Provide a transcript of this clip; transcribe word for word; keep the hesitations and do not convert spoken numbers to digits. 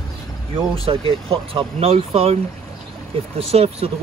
You also get hot tub no foam. If the surface of the